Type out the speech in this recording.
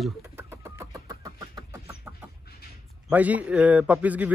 भाई जी पपीज़ की।